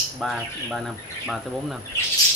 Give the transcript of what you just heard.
3 năm, 3 tới 4 năm.